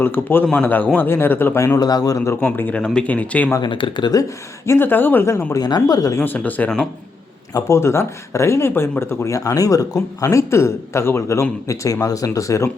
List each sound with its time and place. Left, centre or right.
0.0 s speech: left
1.5 s speech: left
1.8 s speech: left
2.1 s speech: left
2.8 s speech: centre
3.6 s speech: left
4.6 s speech: left
5.6 s speech: left
6.1 s speech: left
7.5 s speech: left